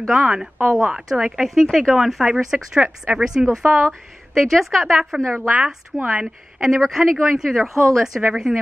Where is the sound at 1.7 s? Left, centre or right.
Centre.